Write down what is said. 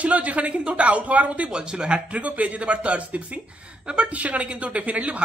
ছিল যেখানে কিন্তু ওটা আউট হওয়ার মতোই বল ছিল, হ্যাট্রিকও পেয়ে যেতে পারতো অর্শদীপ সিং, বাট সেখানে কিন্তু ডেফিনেটলি।